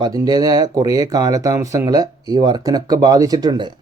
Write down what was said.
അതിന്റേതായ കുറേ കാലതാമസങ്ങൾ ഈ വർക്കിനൊക്കെ ബാധിച്ചിട്ടുണ്ട്.